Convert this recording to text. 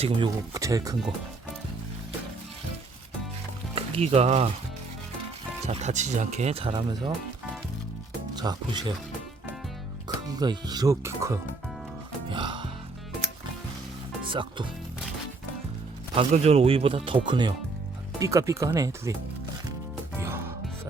지금 요거 제일 큰 거. 크기가 자, 다치지 않게 잘하면서 자, 보세요. 크기가 이렇게 커요. 야, 싹두. 방금 전 오이보다 더 크네요. 삐까삐까하네 둘이. 이야.